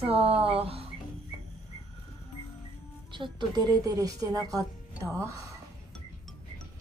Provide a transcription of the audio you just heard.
さあ、ちょっとデレデレしてなかった？